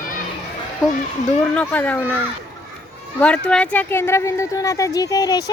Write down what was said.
खूप दूर नका जाऊ ना. वर्तुळाच्या केंद्रबिंदूतून आता जी काही रेषा.